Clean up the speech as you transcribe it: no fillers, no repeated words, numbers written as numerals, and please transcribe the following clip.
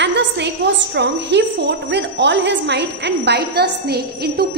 And the snake was strong. He fought with all his might and bite the snake into